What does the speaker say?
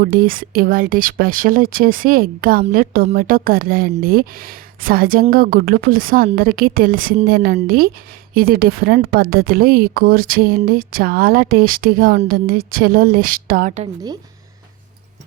Foodies, ఇవాళ special వచ్చేసి egg omelette tomato curry అండి. సహజంగా గుడ్లు పులుసు అందరికీ తెలిసిందేనండి. ఇది డిఫరెంట్ పద్ధతిలో ఈ కూర చేయండి, చాలా టేస్టీగా ఉంటుంది. చలో let's start అండి.